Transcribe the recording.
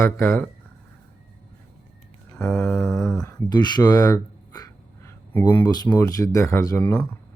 ঢাকার 201 গম্বুজ মসজিদ দেখার জন্য।